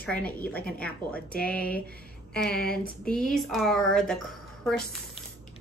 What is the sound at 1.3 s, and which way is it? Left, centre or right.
Speech, left.